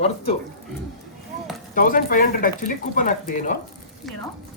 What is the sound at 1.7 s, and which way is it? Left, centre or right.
Speech, left.